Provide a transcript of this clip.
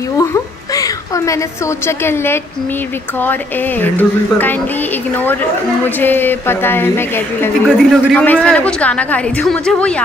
और मैंने सोचा कि let me record it, kindly ignore, मुझे पता है मैं कैसी लग रही हूँ। और मैं इसमें ना कुछ गाना गा रही थी, मुझे वो याद।